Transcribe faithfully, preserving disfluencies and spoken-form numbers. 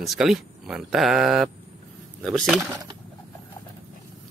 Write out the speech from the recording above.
Sekali, mantap. Udah bersih.